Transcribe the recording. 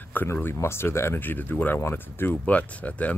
Couldn't really muster the energy to do what I wanted to do. But at the end